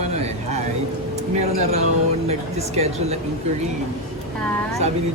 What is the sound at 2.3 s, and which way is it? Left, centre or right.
Speech, centre.